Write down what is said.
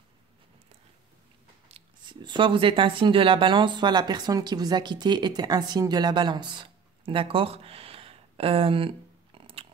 Soit vous êtes un signe de la balance, soit la personne qui vous a quitté était un signe de la balance. D'accord?